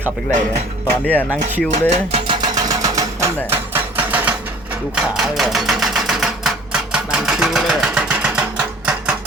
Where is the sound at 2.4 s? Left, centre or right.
Right.